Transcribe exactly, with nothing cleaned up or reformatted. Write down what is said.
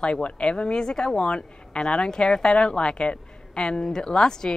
Play whatever music I want and I don't care if they don't like it. And last year,